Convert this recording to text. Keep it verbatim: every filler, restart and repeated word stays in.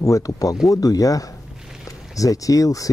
В эту погоду я затеялся.